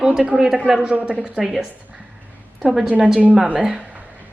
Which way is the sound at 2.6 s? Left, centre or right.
Centre.